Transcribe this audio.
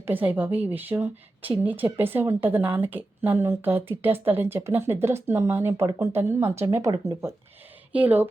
చెప్పేసి, అయ్య బాబు ఈ విషయం చిన్ని చెప్పేసే ఉంటుంది నాన్నకి, నన్ను ఇంకా తిట్టేస్తాడని చెప్పి నాకు నిద్ర వస్తుందమ్మా నేను పడుకుంటానని మంచమే పడుకుండిపోద్ది. ఈలోపు.